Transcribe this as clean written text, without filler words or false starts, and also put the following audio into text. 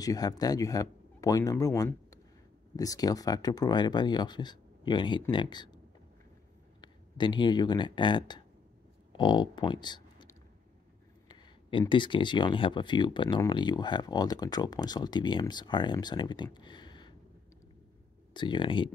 You have that, you have point number 1, the scale factor provided by the office. You're going to hit next. Then here you're going to add all points. In this case, you only have a few, but normally you will have all the control points, all TBMs, RMs, and everything. So you're going to hit